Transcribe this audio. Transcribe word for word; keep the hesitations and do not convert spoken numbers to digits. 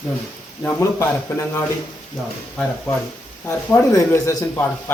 ഇതാണ് നമ്മൾ പരപ്പനങ്ങാടി, ഇതാണ് പരപ്പാടി, പരപ്പാടി റെയിൽവേ സ്റ്റേഷൻ.